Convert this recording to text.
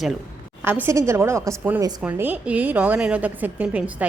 అవిసె గింజలు కూడా ఒక స్పూన్ వేసుకోండి. ఇవి రోగనిరోధక శక్తిని పెంచుతాయి.